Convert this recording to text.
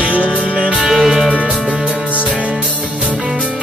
Still remember that rumbling sound.